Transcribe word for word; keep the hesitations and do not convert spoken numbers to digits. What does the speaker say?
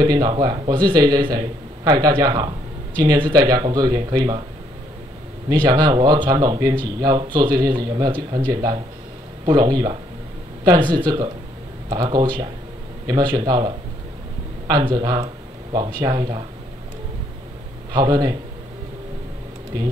颠倒过来，我是谁谁谁，嗨，大家好，今天是在家工作一天，可以吗？你想看我要传统编辑要做这件事情有没有很简单？不容易吧？但是这个把它勾起来，有没有选到了？按着它往下一拉，好了呢。点。